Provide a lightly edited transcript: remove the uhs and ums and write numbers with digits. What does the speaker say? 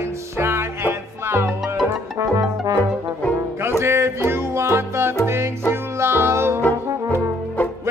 Sunshine and flowers. 'Cause if you want the things you love.